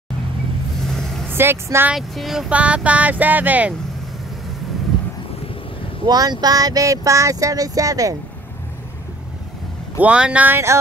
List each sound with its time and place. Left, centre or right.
0.8 s vehicle: centre
1.3 s speech: right
2.0 s speech: centre
2.5 s speech: centre
6.0 s speech: right
9.9 s speech: centre